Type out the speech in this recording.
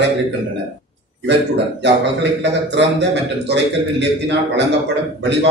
இருக்கின்றனர். இவற்றுடன் யாழ் பல்கலைக்கழக திறந்த மற்றும் தொலைக்கல்வி நிலையத்தினால் வழங்கப்படும்.